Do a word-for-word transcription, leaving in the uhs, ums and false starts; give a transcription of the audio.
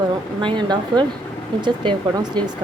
வரும். Nine and half inches தேவைப்படும் ஸ்லீவ்ஸ்க்கு.